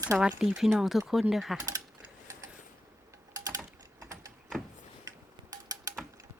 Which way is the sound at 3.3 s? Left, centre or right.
Right.